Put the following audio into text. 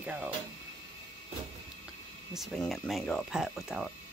Go. Let me see if I can get Mango a pet without.